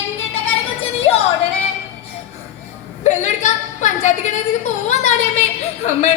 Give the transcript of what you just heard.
എങ്ങട്ടാ കൊച്ചെ നീ ഓടണേ? വെള്ളമെടുക്കാൻ പഞ്ചായത്ത് കിണറ്റിൽ പോവാ നാണിയമ്മേ. അമ്മ.